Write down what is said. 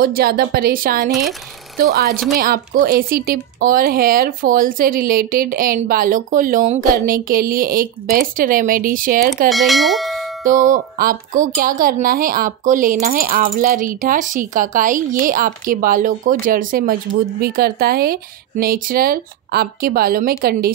बहुत ज़्यादा परेशान है। तो आज मैं आपको ऐसी टिप और हेयर फॉल से रिलेटेड एंड बालों को लॉन्ग करने के लिए एक best remedy share कर रही हूँ। तो आपको क्या करना है, आपको लेना है आंवला, रीठा, शिकाकाई। ये आपके बालों को जड़ से मजबूत भी करता है, नेचुरल आपके बालों में कंडीशन।